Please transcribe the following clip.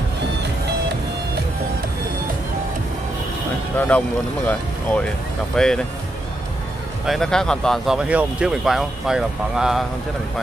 Đấy, rất đông luôn đó mọi người, ngồi cà phê đây. Đây, nó khác hoàn toàn so với cái hôm trước mình quay không? Quay là khoảng hôm trước là mình quay.